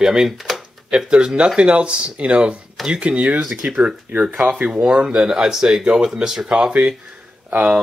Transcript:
I mean, if there's nothing else, you know, you can use to keep your coffee warm, then I'd say go with the Mr. Coffee.